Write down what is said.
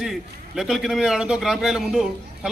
లెక్కలు కింద మీద కావడంతో గ్రామ ప్రజల ముందు.